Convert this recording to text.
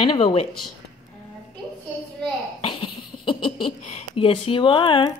Kind of a witch. Princess witch. Yes, you are.